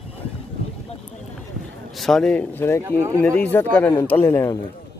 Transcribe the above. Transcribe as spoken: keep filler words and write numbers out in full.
सारे सराइकी इन्हें दी इज्जत करन तले ले आने।